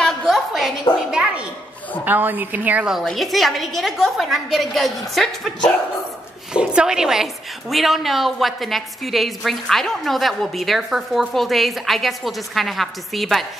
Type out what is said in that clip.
A girlfriend in Green Valley. Oh, and you can hear Lola. You see, I'm going to get a girlfriend. I'm going to go search for chicks. So anyways, we don't know what the next few days bring. I don't know that we'll be there for 4 full days. I guess we'll just kind of have to see, but